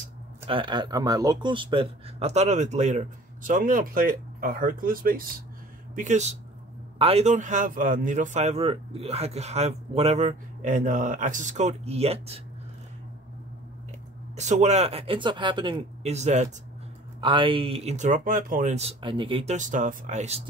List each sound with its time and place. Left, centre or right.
0.5 s speech: right
14.3 s speech: right